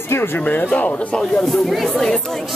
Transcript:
Excuse you, man. No, that's all you gotta do. Seriously, it's like.